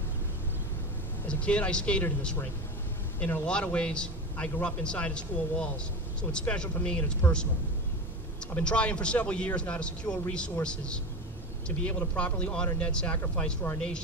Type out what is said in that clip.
As a kid, I skated in this rink, and in a lot of ways, I grew up inside its four walls, so it's special for me and it's personal. I've been trying for several years now to secure resources to be able to properly honor Ned's sacrifice for our nation.